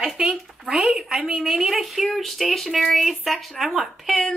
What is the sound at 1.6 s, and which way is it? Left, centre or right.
A woman's voice, centre.